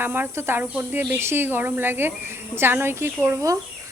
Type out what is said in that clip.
আমার তো তার উপর দিয়ে বেশি গরম লাগে, জানোই কি করব।